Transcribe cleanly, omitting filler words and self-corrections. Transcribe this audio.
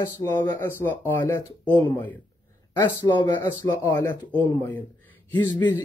Əsla və əsla alət olmayın. Əsla və əsla alət olmayın.